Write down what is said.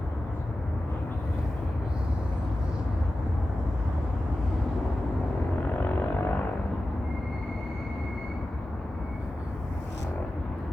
(no speech)